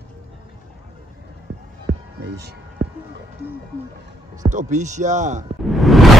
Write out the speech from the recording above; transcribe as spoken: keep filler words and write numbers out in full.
Maisha. Stopisha.